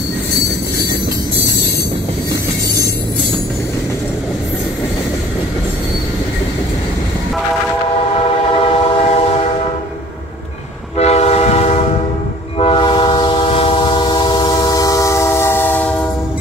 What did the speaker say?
(no speech)